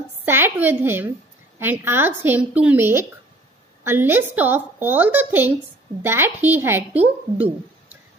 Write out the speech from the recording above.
Sat with him and asked him to make a list of all the things that he had to do.